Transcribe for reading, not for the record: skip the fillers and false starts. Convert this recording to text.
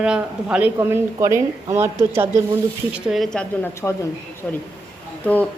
তো ভালোই কমেন্ট করেন। আমার তো চারজন বন্ধু ফিক্সড হয়ে গেছে, চারজন না ছজন, সরি। তো।